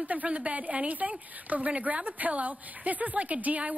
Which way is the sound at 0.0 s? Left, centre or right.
Right.